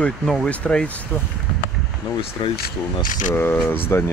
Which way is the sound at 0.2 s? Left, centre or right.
Centre.